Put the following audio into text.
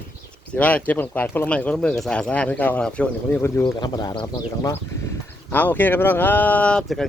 สิว่าเก็บกันกวาดคนละไม้คนละมือก็สะอาดสะอาดคือเก่านะครับ ช่วงนี้บ่มีคนอยู่ก็ธรรมดานะครับเนาะพี่น้องเนาะ เอา โอเคครับพี่น้องครับ เจอกัน